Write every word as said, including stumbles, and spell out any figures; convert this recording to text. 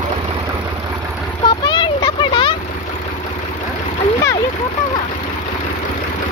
पापा ये अंडा पड़ा, अंडा ये छोटा सा।